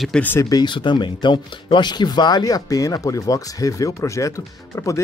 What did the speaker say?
De perceber isso também. Então, eu acho que vale a pena a Polyvox rever o projeto para poder